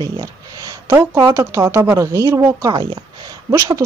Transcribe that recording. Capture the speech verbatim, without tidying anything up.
توقعاتك تعتبر غير واقعية، مش.